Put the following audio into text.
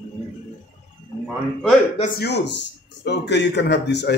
Mine. Hey, that's yours. Okay, you can have this. I